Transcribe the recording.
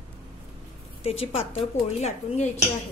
त्याची पातळ पोळी लाटून घ्यायची आहे.